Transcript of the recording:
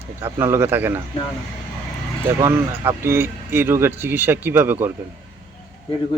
আপনার লগে থাকে না? না না। এখন আপনি এই রোগের চিকিৎসা কিভাবে করবেন? এটুকু।